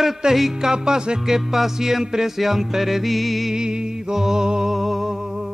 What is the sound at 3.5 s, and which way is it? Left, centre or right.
Music, centre.